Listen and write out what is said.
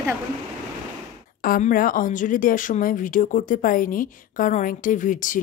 থাকুন। আমরা অঞ্জলি দেওয়ার সময় ভিডিও করতে পারিনি, কারণ অনেকটাই ভিড় ছিল।